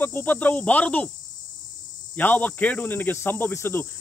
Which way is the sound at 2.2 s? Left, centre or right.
Left.